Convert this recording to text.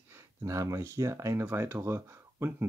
Dann haben wir hier eine weitere. Unten.